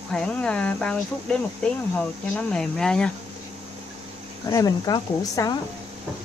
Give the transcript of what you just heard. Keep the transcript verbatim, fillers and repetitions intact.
Khoảng ba mươi phút đến một tiếng đồng hồ cho nó mềm ra nha. Ở đây mình có củ sắn.